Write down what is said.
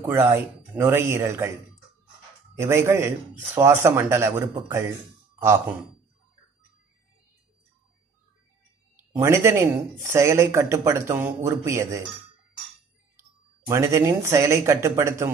குழாய், நுரையீரல்கள் இவைகள் சுவாச மண்டல உறுப்புகள் ஆகும். மனிதனின் செயலை கட்டுப்படுத்தும் உறுப்பு எது? மனிதனின் செயலை கட்டுப்படுத்தும்